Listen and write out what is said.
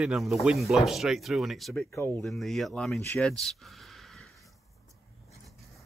And the wind blows straight through, and it's a bit cold in the lambing sheds.